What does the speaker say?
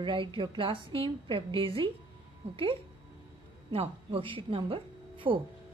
Write your class name, Prep Daizy. Okay. Now, worksheet number 4.